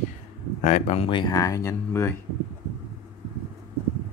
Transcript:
Đấy, bằng 12 nhân 10.